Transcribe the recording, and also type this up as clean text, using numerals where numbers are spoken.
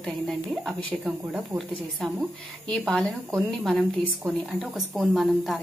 అయిందండి. అభిషేకం కూడా పూర్తి చేసాము. ఈ పాలను కొన్ని మనం తీసుకొని, అంటే ఒక స్పూన్ మనం